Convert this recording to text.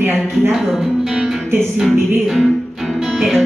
Alquilado, de sin vivir, pero.